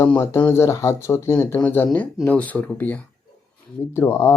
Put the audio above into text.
દામમાં 3700થી લઈને 3900 રૂપિયા. મિત્રો, આ.